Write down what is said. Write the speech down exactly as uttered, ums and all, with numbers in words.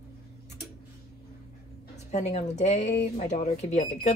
Depending on the day, my daughter could be on the good